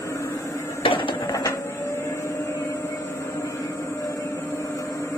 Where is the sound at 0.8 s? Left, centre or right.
Left.